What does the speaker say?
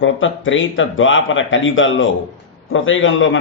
కృత, త్రేత, ద్వాపర, కలియుగాల్లో కృతయుగంలో.